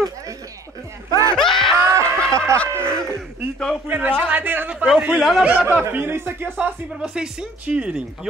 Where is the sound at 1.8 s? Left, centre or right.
Right.